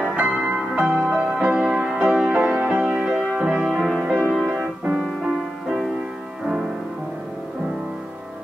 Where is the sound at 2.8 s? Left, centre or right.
Centre.